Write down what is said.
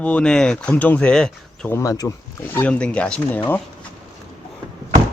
부분에 검정색 조금만 좀 오염된 게 아쉽네요.